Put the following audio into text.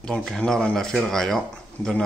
Donc هنا رانا في رغاية درنا.